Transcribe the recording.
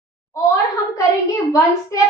और हम करेंगे वन स्टेप।